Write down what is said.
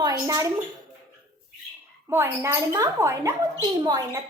ময়নার মা, ময়নার মা ময়নামতি, ময়না।